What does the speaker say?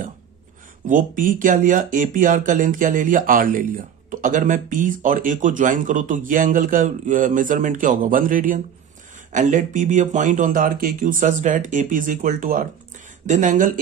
वो P क्या लिया, APR का लेंथ क्या ले लिया, R ले लिया। तो अगर मैं P और A को ज्वाइन करूं तो ये एंगल का मेजरमेंट क्या होगा, 1 radian. And let P be a point on the arc AQ such that AP is equal to R. Then angle